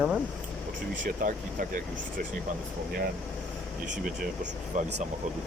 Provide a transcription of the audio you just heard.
Oczywiście tak i tak jak już wcześniej panu wspomniałem, jeśli będziemy poszukiwali samochodu,